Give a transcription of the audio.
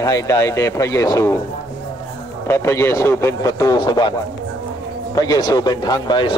ให้ได้แด่พระเยซู เพราะพระเยซูเป็นประตูสวรรค์ พระเยซูเป็นทางไป